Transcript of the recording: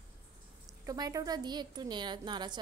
টমেটোটা দিয়ে একটু নাড়াচাড়া।